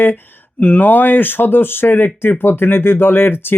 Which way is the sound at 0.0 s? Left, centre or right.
Left.